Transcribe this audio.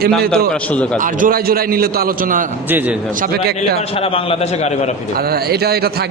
এমনি তো করার সুযোগ আছে। আর জোড়ায় জোড়ায় নিলে তো আলোচনা জি জি জি। সাপেক্ষে একটা। সারা বাংলাদেশে গাড়ি ভাড়া ফ্রি। আর এটা এটা থাকবে।